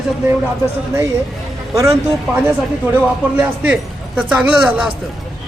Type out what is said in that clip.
त्याच्यातलं एवढे अभ्यासक नाही आहे, परंतु पाण्यासाठी थोडे वापरले असते तर चांगलं झालं असतं.